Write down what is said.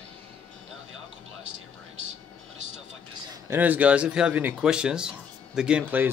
Anyways guys, if you have any questions, the gameplay is